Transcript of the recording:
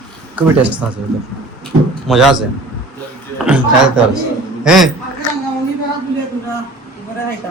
খুবই টেস্ট আছে, মজা আছে, খাইতে পারছ। হ্যাঁ।